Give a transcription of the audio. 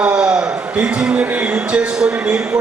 టీచింగ్ని use చేసుకొని మీరు.